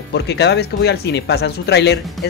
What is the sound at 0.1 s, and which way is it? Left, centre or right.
Speech, left.